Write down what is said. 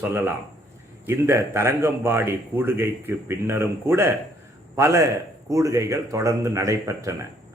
சொல்லலாம். இந்த தரங்கம்பாடி கூடுகைக்கு பின்னரும் கூட பல கூடுகைகள் தொடர்ந்து நடைபெற்றன.